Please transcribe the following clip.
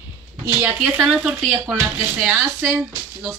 Y aquí están las tortillas con las que se hacen los